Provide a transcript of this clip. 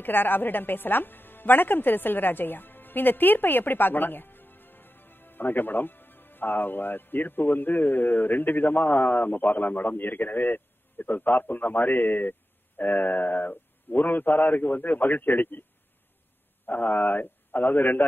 இருக்கிறார், அவரிடம் பேசலாம். வணக்கம் திரு செல்வராஜையா, இந்த தீர்ப்பை எப்படி பாக்குறீங்க? வணக்கம் மேடம். தீர்ப்பு வந்து ரெண்டு விதமா நம்ம பார்க்கலாம் மேடம். ஏற்கனவே இப்ப சார் சொன்ன மாதிரி ஒரு சாராருக்கு வந்து மகிழ்ச்சி அளிக்கு, அதாவது.